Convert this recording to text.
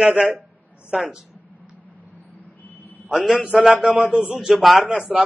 થાય? સાંજે. અંજન સલાકામાં તો શું છે, બહારના.